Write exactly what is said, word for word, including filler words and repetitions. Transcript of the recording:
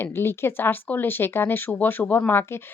লিখে সার্চ করলে সেখানে শুভ, শুভর মাকে।